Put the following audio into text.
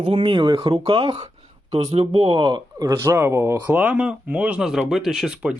В умілих руках, то з любого ржавого хлама можна зробити щось подібне.